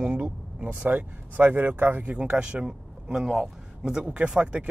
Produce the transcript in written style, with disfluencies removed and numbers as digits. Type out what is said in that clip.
Mundo, não sei, se vai ver o carro aqui com caixa manual. Mas o que é facto é que